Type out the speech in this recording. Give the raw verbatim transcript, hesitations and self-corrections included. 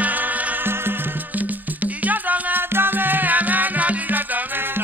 Ìjọ́dọ̀mẹ́ dọ́mẹ́ ẹ̀mẹ́ náà.